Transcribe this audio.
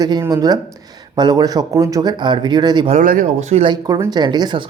দেখে নিন বন্ধুরা, ভালো করে শখ করুন চোখের। আর ভিডিওটা যদি ভালো লাগে অবশ্যই লাইক করবেন, চ্যানেলটিকে সাবস্ক্রাইব।